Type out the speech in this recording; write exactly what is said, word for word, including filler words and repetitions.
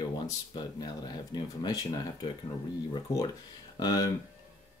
Once, but now that I have new information, I have to kind of re-record. Um,